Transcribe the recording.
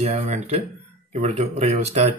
ചെയ്യാൻ വേണ്ടിയിട്ട് ഇവിടെ ഒരു റിയോസ്റ്റാറ്റ്.